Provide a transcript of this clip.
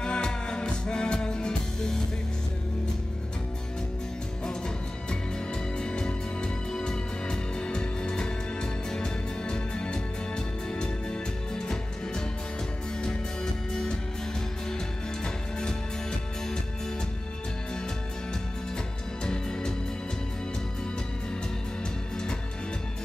Turns to fiction. Oh.